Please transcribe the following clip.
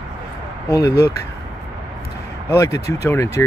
Only look. I like the two-tone interior.